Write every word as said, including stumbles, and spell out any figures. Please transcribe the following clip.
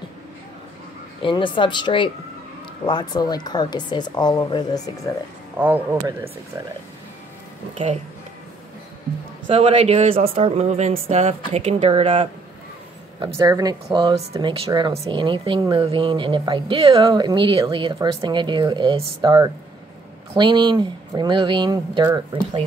In the substrate, lots of like carcasses all over this exhibit, all over this exhibit. Okay. So what I do is I'll start moving stuff, picking dirt up, observing it close to make sure I don't see anything moving. And if I do, immediately the first thing I do is start cleaning, removing dirt, replacing.